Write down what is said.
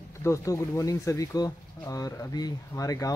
तो दोस्तों good morning सभी को। और अभी हमारे गांव।